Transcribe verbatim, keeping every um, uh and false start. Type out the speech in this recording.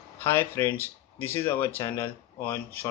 Hi friends, this is our channel on short.